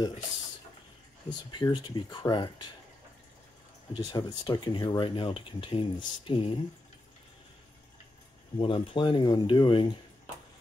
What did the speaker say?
This appears to be cracked. I just have it stuck in here right now to contain the steam. What I'm planning on doing